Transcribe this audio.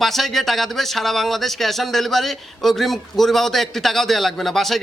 বাসায় গিয়ে টাকা দেবে, সারা বাংলাদেশ cash on delivery, অগ্রিম গরিব বাবদে একটি টাকাও দেওয়া লাগবে না, বাসায়।